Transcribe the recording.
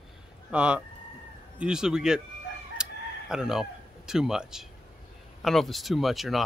Usually we get, I don't know, too much. I don't know if it's too much or not.